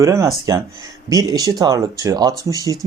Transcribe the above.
Göremezken bir eşit ağırlıkçı 60-70